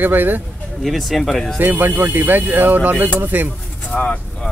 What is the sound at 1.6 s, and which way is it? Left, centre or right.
Speech, right.